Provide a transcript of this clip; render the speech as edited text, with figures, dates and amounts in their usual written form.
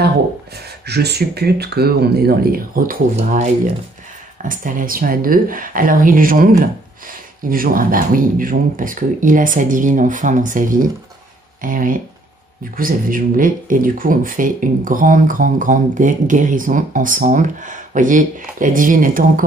Tarot. Je suppute qu'on est dans les retrouvailles, installation à deux. Alors il jongle. Il jongle, ah bah oui, il jongle parce qu'il a sa divine enfin dans sa vie. Eh oui. Du coup, ça fait jongler. Et du coup, on fait une grande, grande, grande guérison ensemble. Vous voyez, la divine est encore